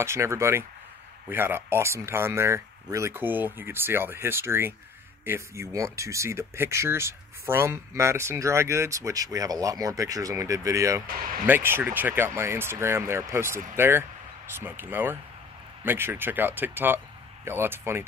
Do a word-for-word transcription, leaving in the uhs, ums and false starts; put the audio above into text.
Watching, everybody. We had an awesome time there. Really cool. You get to see all the history. If you want to see the pictures from Madison Dry Goods, which we have a lot more pictures than we did video, make sure to check out my Instagram. They are posted there, Smokey Mower. Make sure to check out TikTok. Got lots of funny